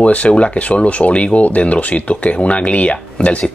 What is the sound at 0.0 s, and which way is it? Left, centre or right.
Speech, left.